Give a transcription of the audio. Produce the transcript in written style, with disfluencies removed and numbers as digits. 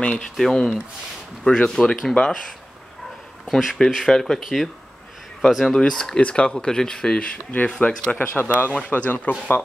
Ter um projetor aqui embaixo, com um espelho esférico aqui, fazendo isso, esse cálculo que a gente fez de reflexo para a caixa d'água, mas fazendo para ocupar.